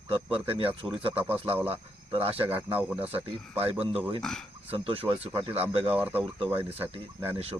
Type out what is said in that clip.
तत्परतेने या चोरीचा तपास लावला तर अशा घटना होण्यासाठी पायबंद होईल. संतोष वळसे पाटील, आंबेगाव वार्ता वृत्तवाहिनीसाठी, ज्ञानेश्वर.